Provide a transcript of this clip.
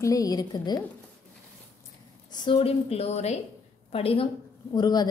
இருக்குது. Sodium chloride படிகம் உருவாது.